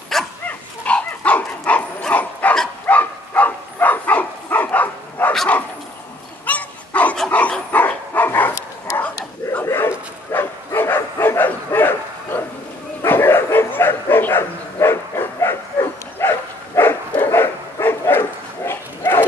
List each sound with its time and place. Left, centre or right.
0.1 s dog: centre
0.5 s dog: centre
6.4 s dog: left
9.7 s bow-wow: left
17.3 s dog: left